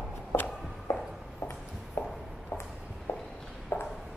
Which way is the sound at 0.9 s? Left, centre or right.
Left.